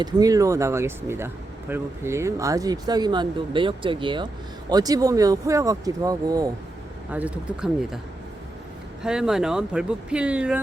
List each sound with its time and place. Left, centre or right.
0.0 s speech: centre
9.0 s speech: centre